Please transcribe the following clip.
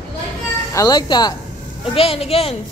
You like that? I like that. Again, again.